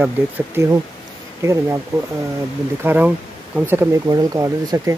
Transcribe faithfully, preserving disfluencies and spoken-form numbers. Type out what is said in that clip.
आप देख सकते हो, ठीक है ना। मैं आपको दिखा रहा हूँ, कम से कम एक बंडल का ऑर्डर दे सकते हैं।